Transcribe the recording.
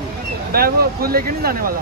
Bag वो खुद लेके नहीं जाने वाला।